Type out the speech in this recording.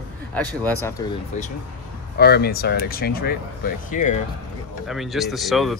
Actually less after the inflation. Or I mean, sorry, the exchange rate. But here, I mean, just to sew the